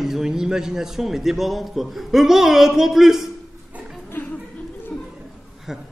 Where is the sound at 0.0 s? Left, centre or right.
Centre.